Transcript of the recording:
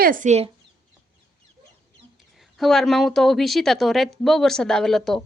છે. સવારમાં હું તો ઊભી સીતા તો રેત બહુ વરસાદ આવેલો હતો.